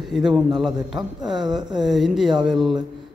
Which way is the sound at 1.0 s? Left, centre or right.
Centre.